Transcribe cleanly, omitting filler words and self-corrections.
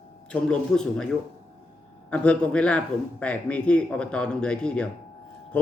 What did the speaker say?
ชมรมผู้สูงอายุ อำเภอกงไกรลาศผมแปลกมีที่อบตดงเดือยที่เดียว